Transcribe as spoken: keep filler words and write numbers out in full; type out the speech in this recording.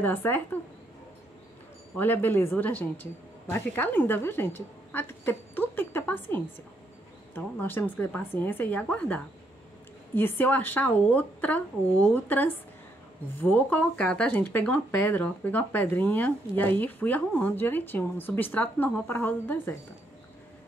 Dá certo? Olha a belezura, gente. Vai ficar linda, viu, gente? Mas tem que ter, tudo tem que ter paciência. Então, nós temos que ter paciência e aguardar. E se eu achar outra, outras, vou colocar, tá, gente? Peguei uma pedra, ó. Peguei uma pedrinha e aí fui arrumando direitinho. Um substrato normal para a rosa do deserto.